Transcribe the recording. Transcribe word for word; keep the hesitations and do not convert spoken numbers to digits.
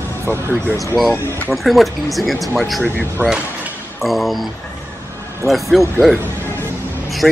Felt pretty good as well. So I'm pretty much easing into my tribute prep, um, and I feel good.